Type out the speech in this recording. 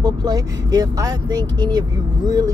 Play. If I think any of you really